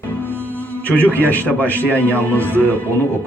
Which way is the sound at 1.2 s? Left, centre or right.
Left.